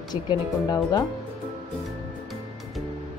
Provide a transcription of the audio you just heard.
ചിക്കനൊക്കെ ഉണ്ടാവുക.